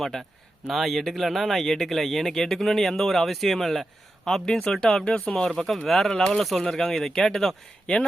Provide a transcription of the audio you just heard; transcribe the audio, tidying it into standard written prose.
மாட்டேன். நான் எடுக்கலைன்னா நான் எடுக்கலை, எனக்கு எடுக்கணும்னு எந்த ஒரு அவசியமும் இல்லை அப்படின்னு சொல்லிட்டு அப்படியே சும்மா ஒரு பக்கம் வேற லெவலில் சொல்லிருக்காங்க. இதை கேட்டதும் என்ன.